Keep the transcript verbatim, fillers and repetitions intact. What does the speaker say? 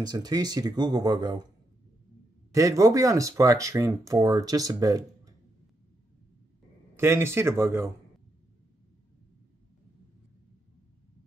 Until you see the Google logo. It will be on this black screen for just a bit. Then you see the logo.